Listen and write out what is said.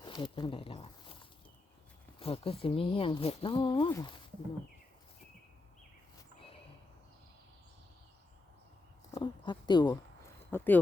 เฮ็ดจั่งใดล่ะวะ ข้อยก็สิมีแฮงเฮ็ดเนาะพี่น้อง โอ้ ผักติ้ว ผักติ้ว